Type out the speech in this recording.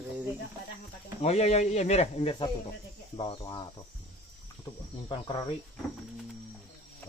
Oh iya, iya, iya, ember ya, ember satu tuh. Bawah tuh, tuh. Untuk nyimpan kerari.